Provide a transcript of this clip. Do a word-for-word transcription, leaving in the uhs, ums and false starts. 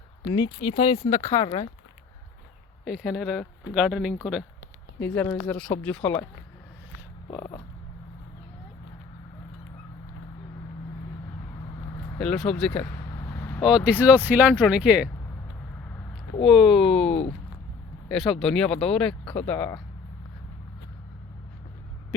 Nick Ethan is in the car, right? এখানে এরা gardening করে, নিজেরা নিজেরা সবজি ফলায়। এগুলো সবজি খেত। ও, this is all cilantro নাকি? ও, এসব ধনিয়া পাতা। ওরে খোদা।